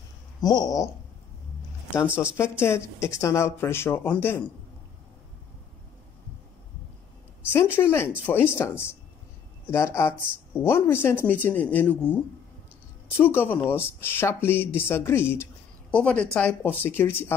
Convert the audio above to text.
More than suspected external pressure on them. Sentry learned, for instance, that at one recent meeting in Enugu, two governors sharply disagreed over the type of security.